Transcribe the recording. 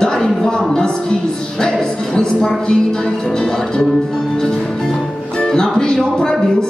Дарим вам носки из шерсти, мы с партийной теплотой. На прием пробился.